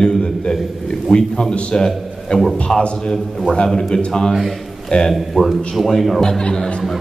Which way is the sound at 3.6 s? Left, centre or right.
Left.